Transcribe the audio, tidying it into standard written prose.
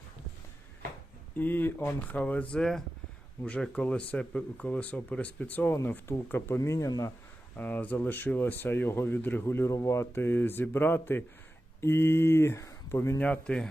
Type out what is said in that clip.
І он ХВЗ, вже колесо переспіцоване, втулка поміняна, залишилося його відрегулювати, зібрати і поміняти.